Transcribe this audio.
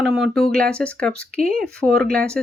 మనము 2 glasses కప్స్కి 4 glasses.